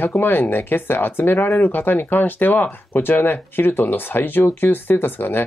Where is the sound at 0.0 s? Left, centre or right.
Left.